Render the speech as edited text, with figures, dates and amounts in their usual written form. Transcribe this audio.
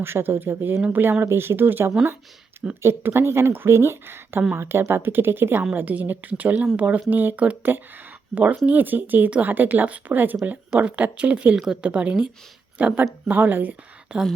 সমস্যা তৈরি হবে। ওই জন্য বলি আমরা বেশি দূর যাবো না, একটুখানি এখানে ঘুরে নিয়ে তা মাকে আর বাপিকে রেখে দিয়ে আমরা দুজনে একটু চললাম বরফ নিয়ে করতে। বরফ নিয়েছি, যেহেতু হাতে গ্লাভস পরে আছি বলে বরফটা অ্যাকচুয়ালি ফিল করতে পারিনি, তা বাট ভালো লাগছে। তা।